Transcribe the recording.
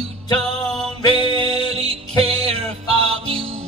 Don't really care for music.